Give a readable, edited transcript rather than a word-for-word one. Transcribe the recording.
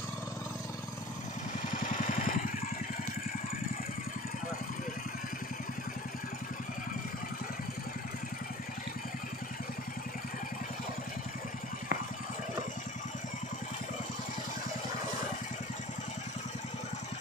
(no speech)